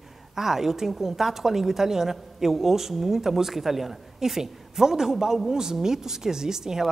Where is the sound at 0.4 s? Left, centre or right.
Centre.